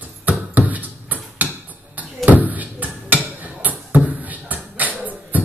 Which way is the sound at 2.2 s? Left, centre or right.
Right.